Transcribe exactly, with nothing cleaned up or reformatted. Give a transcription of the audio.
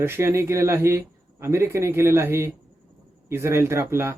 रशियाने केलेला आहे, अमेरिकेने केलेला आहे, इस्रायल तर आपला.